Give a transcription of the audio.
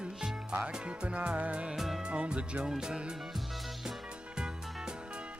I keep an eye on the Joneses.